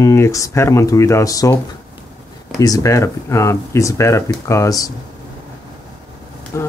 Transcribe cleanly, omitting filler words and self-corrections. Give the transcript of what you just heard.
Experiment without soap is better because.